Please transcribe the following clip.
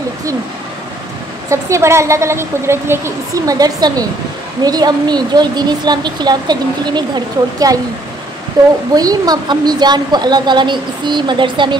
लेकिन सबसे बड़ा अल्लाह ताला की कुदरत है कि इसी मदरसा में मेरी अम्मी जो दीन इस्लाम के ख़िलाफ़ था, जिनके लिए मैं घर छोड़ के आई, तो वही अम्मी जान को अल्लाह ताला ने इसी मदरसा में।